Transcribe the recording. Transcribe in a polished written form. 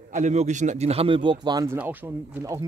Alle möglichen, die in Hammelburg waren, sind auch